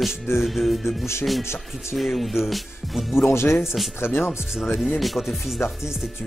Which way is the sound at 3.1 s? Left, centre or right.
Left.